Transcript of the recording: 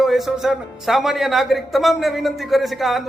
Association, સામાન્ય નાગરિક તમામને વિનંતી કરે છે કે આ.